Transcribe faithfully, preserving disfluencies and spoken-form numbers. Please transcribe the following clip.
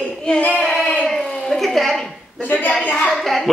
Yay! Look at Daddy. Look at Daddy. Show Daddy the hat. Show Daddy.